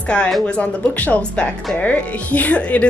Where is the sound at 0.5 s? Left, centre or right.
Centre.